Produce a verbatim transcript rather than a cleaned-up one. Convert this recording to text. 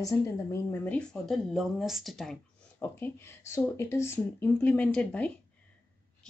Present in the main memory for the longest time. Okay, so it is implemented by.